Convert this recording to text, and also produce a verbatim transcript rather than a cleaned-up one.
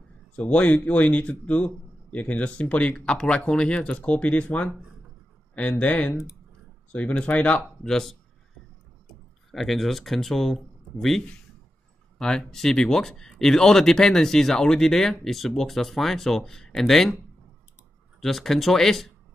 So what you, what you need to do, you can just simply upper right corner here, just copy this one, and then so you're gonna try it out. Just I can just Control V, right? See if it works. If all the dependencies are already there, it should work just fine. So and then just Control S.